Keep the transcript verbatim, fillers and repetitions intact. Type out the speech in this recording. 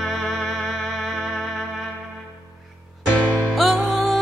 Oh.